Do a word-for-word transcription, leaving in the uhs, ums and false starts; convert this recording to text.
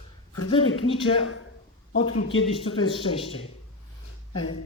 Fryderyk Nietzsche odkrył kiedyś, co to jest szczęście. E,